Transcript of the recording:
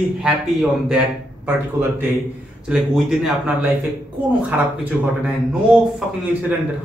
Happy on that particular day, যে like ওই দিনে আপনার লাইফে কোনো খারাপ কিছু ঘটে নাই, no fucking incident.